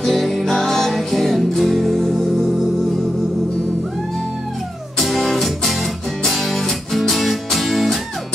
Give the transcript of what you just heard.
I can do.